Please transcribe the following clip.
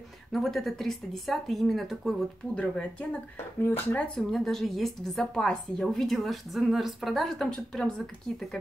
Но вот этот 310, именно такой вот пудровый оттенок, мне очень нравится, у меня даже есть в запасе. Я увидела, что на распродаже там что-то прям за какие-то